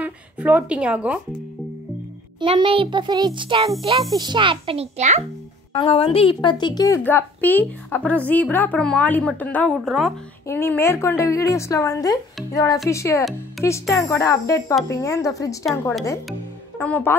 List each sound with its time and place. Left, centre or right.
0.0 s a woman's voice: centre
2.4 s a child's voice: right
5.7 s a woman's voice: left
16.8 s a woman's voice: centre